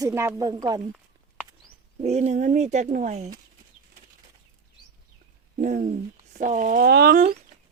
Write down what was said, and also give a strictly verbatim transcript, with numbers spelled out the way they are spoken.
สินับเบิ่งก่อน หวีหนึ่งมันมีจักหน่วย หนึ่ง สอง